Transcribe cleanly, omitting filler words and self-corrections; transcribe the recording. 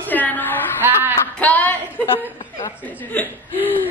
Channel. Cut.